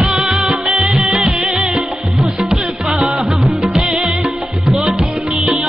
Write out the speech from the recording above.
में मुस्तफ़ा हम थे तो दुनिया।